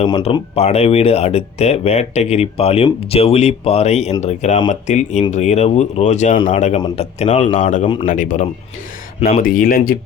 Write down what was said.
மன்றம் படவீடு அடுத்த வேட்டகிரிப்பாளையம் ஜவுளிப்பாறை என்ற கிராமத்தில் இன்று இரவு ரோஜா நாடக மன்றத்தினால் நாடகம் நடைபெறும். நமது இளஞ்சி.